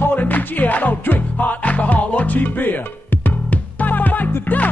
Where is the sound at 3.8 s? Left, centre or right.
Left.